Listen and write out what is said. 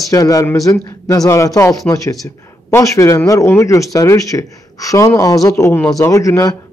Əsgərlərimizin nəzarəti altına keçib. Baş verənlər onu göstərir ki, Şuşanın azad olunacağı günə.